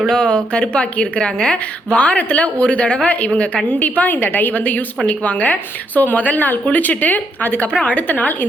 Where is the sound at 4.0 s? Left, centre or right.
Left.